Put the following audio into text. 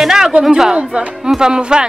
Ntabwo mbyumva. Mva muvandi.